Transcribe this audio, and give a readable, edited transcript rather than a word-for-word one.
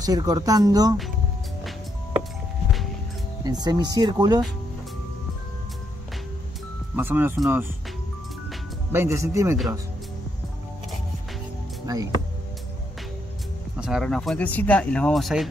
A ir cortando en semicírculos, más o menos unos 20 centímetros. Ahí. Vamos a agarrar una fuentecita y los vamos a ir